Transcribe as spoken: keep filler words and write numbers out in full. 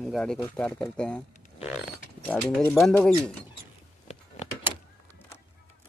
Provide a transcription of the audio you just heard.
गाड़ी को स्टार्ट करते हैं। गाड़ी मेरी बंद हो गई।